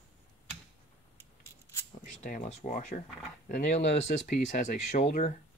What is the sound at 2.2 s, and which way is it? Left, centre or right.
Speech, left.